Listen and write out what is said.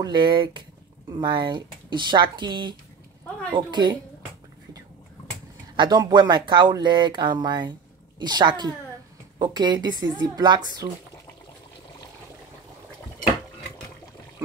Leg, my ishaki. Okay, I don't boil my cow leg and my ishaki. Okay, this is the black soup.